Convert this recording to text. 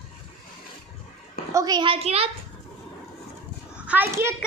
Okay, Harkirat. Harkirat.